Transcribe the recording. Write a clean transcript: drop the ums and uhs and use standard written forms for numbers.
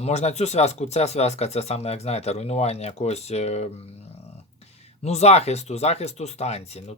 Можна цю зв'язку, ця зв'язка, це саме, як знаєте, руйнування якогось, ну, захисту станції. Ну,